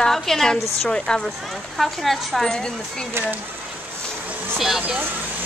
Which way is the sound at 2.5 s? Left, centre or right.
Centre.